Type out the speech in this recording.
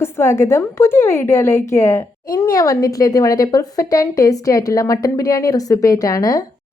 സ്വാഗതം പുതിയ വീഡിയോയിലേക്ക്. ഇന്ന് ഞാൻ വന്നിട്ടുള്ളത് വളരെ perfect and tasty ആയിട്ടുള്ള മട്ടൺ ബിരിയാണി റെസിപ്പി ആയിട്ടാണ്.